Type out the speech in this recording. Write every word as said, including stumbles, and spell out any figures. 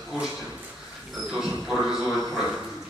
Коштів для того, щоб пореалізувати проект.